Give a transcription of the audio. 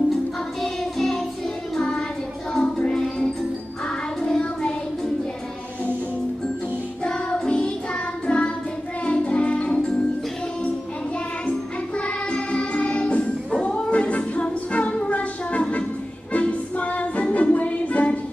A visit to my little friend, I will make today. Though we come from different lands, we sing and dance and play. Boris comes from Russia. He smiles and waves at